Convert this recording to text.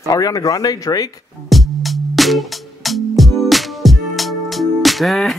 Ariana Grande, Drake. Dang.